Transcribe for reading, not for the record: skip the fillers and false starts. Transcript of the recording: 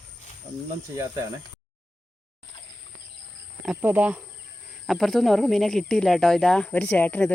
ഒന്നും ചെയ്യാത്തതാണ്. അപ്പോൾ ഇതാ അപ്പുറത്തുനിന്ന് അവർക്ക് മീനെ കിട്ടിയില്ല കേട്ടോ. ഇതാ ഒരു ചേട്ടൻ ഇത്.